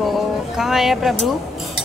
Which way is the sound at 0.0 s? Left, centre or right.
Centre.